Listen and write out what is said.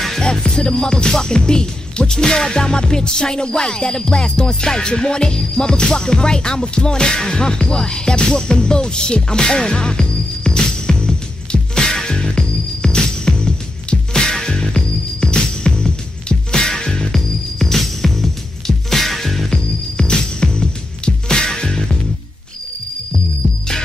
F to the motherfucking B. What you know about my bitch China White? That'll blast on sight. You want it? Motherfucking right, I'ma flaunt it. What? That Brooklyn bullshit, I'm on it.